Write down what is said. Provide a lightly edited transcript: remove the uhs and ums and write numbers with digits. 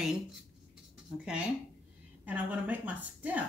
Okay, and I'm going to make my stem.